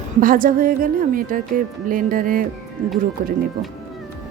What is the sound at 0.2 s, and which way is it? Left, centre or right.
Speech, right.